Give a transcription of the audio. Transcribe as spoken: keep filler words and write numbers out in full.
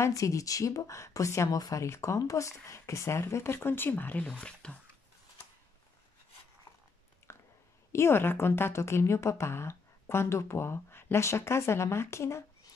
Avanzi di cibo possiamo fare il compost che serve per concimare l'orto. Io ho raccontato che il mio papà, quando può, lascia a casa la macchina.